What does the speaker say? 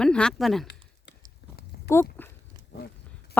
มันหักตัวนั้น กุ๊ก